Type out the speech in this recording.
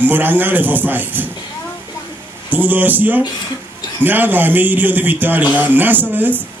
Murang'a Level 5. Thutha ũcio nĩ athamĩirio thibitarĩ wa Nazareth.